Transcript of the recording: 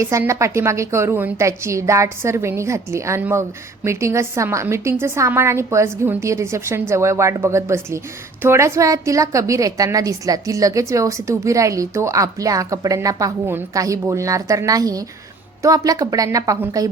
केसांना पाठीमागे करून त्याची दाटसर वेणी घातली आणि मग मीटिंगचं सामान आणि पर्स घेऊन ती रिसेप्शनजवळ वाट बघत बसली. थोड्याच वेळात तिला कबीर येताना दिसला. ती लगेच व्यवस्थित उभी राहिली. तो आपल्या कपड्यांना पाहून काही बोलणार तर नाही? तो आपल्या कपड्यांना पाहून काही.